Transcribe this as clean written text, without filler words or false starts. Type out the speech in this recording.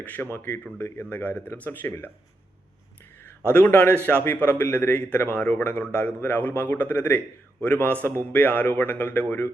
ലക്ഷ്യമാക്കിയിട്ടുണ്ട് എന്ന കാര്യത്തിലും സംശയമില്ല. അതുകൊണ്ടാണ് ഷാഫി പറമ്പിലിനെതിരെ ഇത്തരം ആരോപണങ്ങൾ ഉണ്ടാകുന്നത്. രാഹുൽ മാങ്കൂട്ടത്തിനെതിരെ ഒരു മാസം മുമ്പേ ആരോപണങ്ങളുടെ ഒരു